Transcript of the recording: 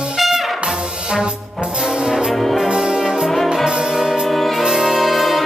(no speech)